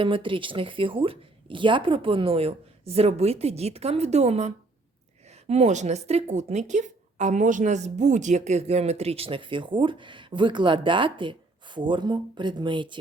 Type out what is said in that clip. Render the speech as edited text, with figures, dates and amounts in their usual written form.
Геометричних фігур я пропоную зробити діткам вдома. Можна з трикутників, а можна з будь-яких геометричних фігур викладати форму предметів.